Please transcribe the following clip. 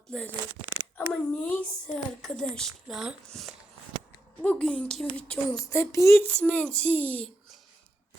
Ama neyse arkadaşlar. Bugünkü videomuz da bitmedi.